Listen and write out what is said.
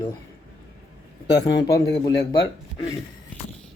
তো এখন আমার প্রথম থেকে বলি একবার।